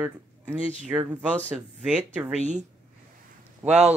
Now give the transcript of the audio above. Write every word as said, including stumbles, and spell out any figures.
It's your voice of victory. Well.